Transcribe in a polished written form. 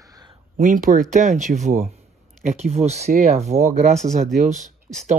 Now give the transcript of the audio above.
O importante, vô, é que você e a avó, graças a Deus, estão